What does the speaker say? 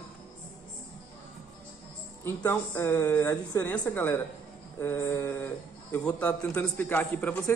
Então, a diferença, galera, eu vou estar tentando explicar aqui para vocês.